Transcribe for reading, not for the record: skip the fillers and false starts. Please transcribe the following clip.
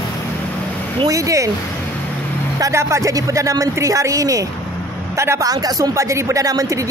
Muhyiddin tak dapat jadi Perdana Menteri hari ini. Tak dapat angkat sumpah jadi Perdana Menteri.